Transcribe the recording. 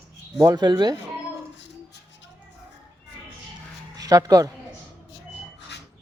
বল ফেলবে, স্টার্ট কর।